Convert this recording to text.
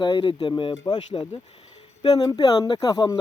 Demeye başladı. Benim bir anda kafamda